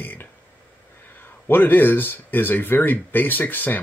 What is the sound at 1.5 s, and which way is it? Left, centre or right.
Speech, left.